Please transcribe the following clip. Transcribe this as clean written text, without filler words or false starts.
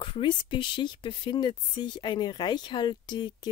Crispy Schicht befindet sich eine reichhaltige